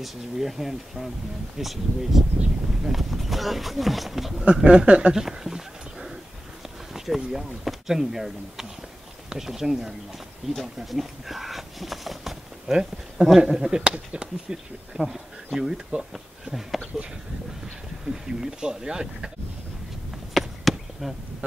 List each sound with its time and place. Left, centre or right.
0.0 s speech: centre
4.5 s speech: centre
5.1 s a sound: centre
6.9 s speech: centre
10.6 s a sound: centre
12.7 s speech: centre
18.0 s speech: centre
20.3 s chop: centre